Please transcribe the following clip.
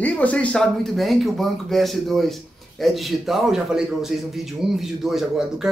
E vocês sabem muito bem que o banco BS2 é digital, já falei para vocês no vídeo 1, vídeo 2 agora do